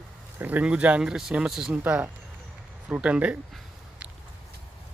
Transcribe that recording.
Ring jangri సీమ సింత fruit అండి.